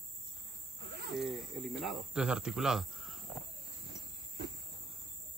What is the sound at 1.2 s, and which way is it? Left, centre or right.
Speech, centre.